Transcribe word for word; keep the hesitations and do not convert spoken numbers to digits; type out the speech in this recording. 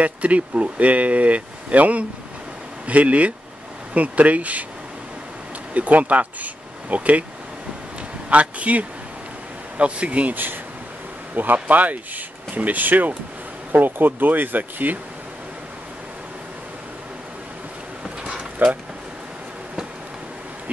É triplo, é, é um relé com três contatos, ok? Aqui é o seguinte, o rapaz que mexeu colocou dois aqui, tá?